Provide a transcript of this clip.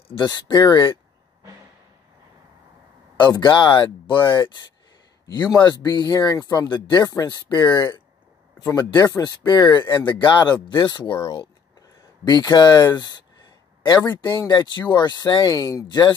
The Spirit of God, but you must be hearing from the different spirit, from a different spirit and the God of this world, because everything that you are saying just